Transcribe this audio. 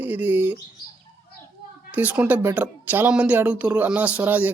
ఇది తీసుకుంటే బెటర్. చాలామంది అడుగుతుర్రు అన్న స్వరాజ్.